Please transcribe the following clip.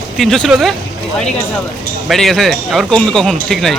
300 ছিল যে? বেড়ে গেছে, আবার কমবে কখন ঠিক নাই।